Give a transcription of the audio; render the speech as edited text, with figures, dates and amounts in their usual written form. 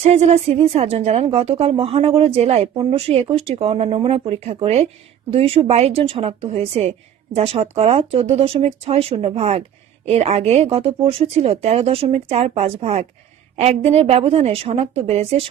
রাজশাহী জেলা civil surgeon জানান, গতকাল মহানগরের জেলায় 1521টি করোনা নমুনা পরীক্ষা করে 222 জন শনাক্ত হয়েছে, যা শতকরা 14.60 ভাগ। এর আগে গত পরশু ছিল 13.45 ভাগ। একদিনের ব্যবধানে শনাক্ত বেড়েছে।